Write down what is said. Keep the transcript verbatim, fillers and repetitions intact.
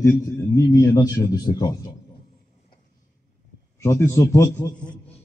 Vitit një mijë e nëntëqind e dyzet e katër. Fshati Sopot.